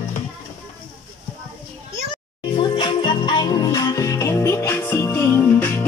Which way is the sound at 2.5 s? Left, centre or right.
Left.